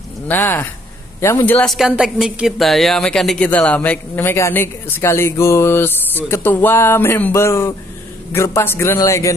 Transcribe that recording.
Nah, yang menjelaskan teknik kita ya, mekanik kita lah, mekanik sekaligus ketua member Gerpas Grand Legend.